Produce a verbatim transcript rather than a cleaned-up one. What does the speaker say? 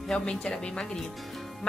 Realmente era bem magrinho.